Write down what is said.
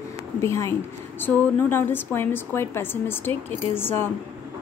Behind. So no doubt this poem is quite pessimistic. It is.